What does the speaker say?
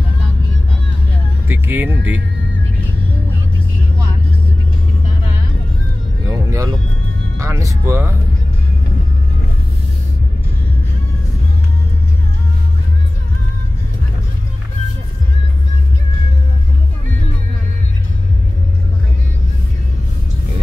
Tiki ndi? Tiki kuwi, Tiki Iwan, Tiki Bintara. Yo nyaluk Anis ba.